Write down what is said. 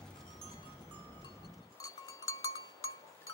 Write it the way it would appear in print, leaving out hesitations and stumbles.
(no speech)